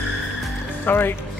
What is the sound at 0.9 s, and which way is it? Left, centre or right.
Speech, left.